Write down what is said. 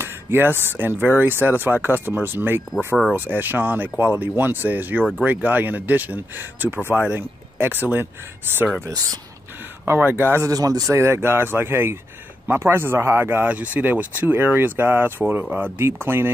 Yes, and very satisfied customers make referrals. As Sean at Quality One says, you're a great guy in addition to providing excellent service. All right, guys, I just wanted to say that, guys, like, hey, my prices are high, guys. You see there was two areas, guys, for deep cleaning.